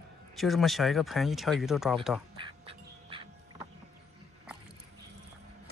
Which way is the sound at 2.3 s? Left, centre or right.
Centre.